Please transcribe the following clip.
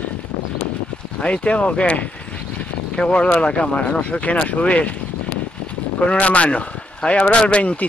Ahí tengo que guardar la cámara, no sé quién a subir con una mano. Ahí habrá el 20.